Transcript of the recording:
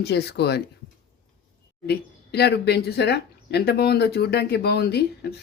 చేసుకోవాలి. ఇలా రుబ్బాను చూసారా ఎంత బాగుందో, చూడడానికి బాగుంది.